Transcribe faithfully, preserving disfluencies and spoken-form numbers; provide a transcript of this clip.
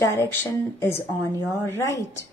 Direction is on your right.